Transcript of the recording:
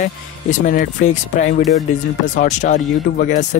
इसमें Netflix, Prime Video, Disney Plus Hotstar, YouTube वगैरह।